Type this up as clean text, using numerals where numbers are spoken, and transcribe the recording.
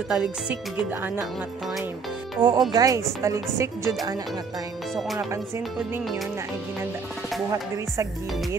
Taligsik gid ana nga time. Oo guys, taligsik jud ana nga time. So kung napansin pod ninyo na ay ginabuhat diri sa gilid.